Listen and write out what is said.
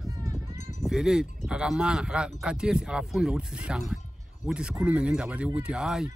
Vele akamanga khathesi akafuni lokuthi sihlangane ukuthi sikhulume ngendaba le ukuthi hayi.